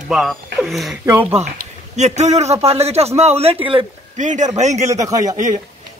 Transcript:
बा यो बा, एते जोर से पारलकै चश्मा उलटि गेलै, पेंट आर भाङि गेलै। देखैया।